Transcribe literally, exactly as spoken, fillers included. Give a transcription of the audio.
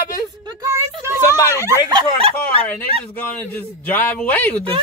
The car is still Somebody break into our car and they just gonna just drive away with this.